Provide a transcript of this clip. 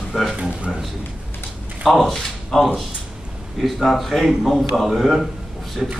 Persconferentie. Alles, alles. Hier staat geen non-valeur of zit.